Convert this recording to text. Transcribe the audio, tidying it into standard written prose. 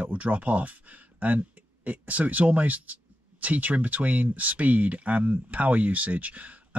It will drop off, and so it's almost teetering between speed and power usage.